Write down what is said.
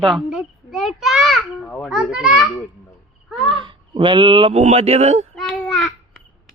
വെള്ള പൂമ്പാറ്റിയത്. വെള്ള.